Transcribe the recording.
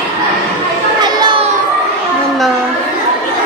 Hello. Hello.